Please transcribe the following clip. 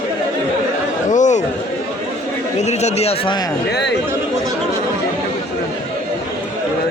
ఓ బెదిరించద్దు స్వామి.